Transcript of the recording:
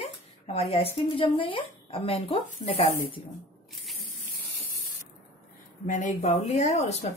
हमारी आइसक्रीम भी जम गई है। अब मैं इनको निकाल लेती हूँ। मैंने एक बाउल लिया है और उसमें।